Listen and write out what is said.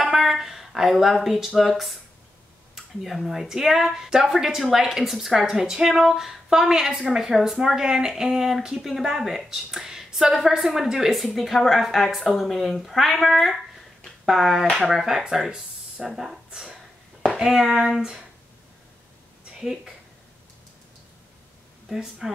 Summer. I love beach looks. You have no idea. Don't forget to like and subscribe to my channel. Follow me on Instagram at CarelessMorgan and keep being a bad bitch. So the first thing I'm going to do is take the CoverFX Illuminating Primer by CoverFX. I already said that. And take this primer.